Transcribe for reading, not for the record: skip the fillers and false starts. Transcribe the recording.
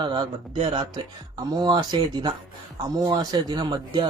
ಮಧ್ಯರಾತ್ರಿ ಅಮಾವಾಸ್ಯೆ ದಿನ ಮಧ್ಯ.